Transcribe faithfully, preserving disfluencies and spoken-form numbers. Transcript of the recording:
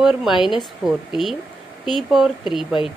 Power minus four t, t power three by.